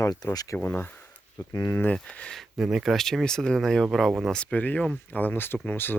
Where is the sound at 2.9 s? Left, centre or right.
Centre.